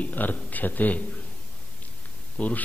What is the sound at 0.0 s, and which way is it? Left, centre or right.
A man's voice, left.